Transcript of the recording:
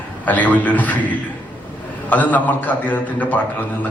അല്ലെങ്കിൽ വലിയൊരു ഫീല്, അത് നമ്മൾക്ക് അദ്ദേഹത്തിന്റെ പാട്ടുകളിൽ നിന്ന്.